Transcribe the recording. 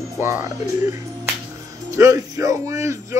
Bye. The show is